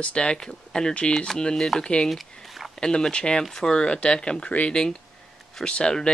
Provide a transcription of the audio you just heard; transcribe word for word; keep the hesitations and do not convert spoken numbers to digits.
This deck, Energies and the Nidoking and the Machamp for a deck I'm creating for Saturday.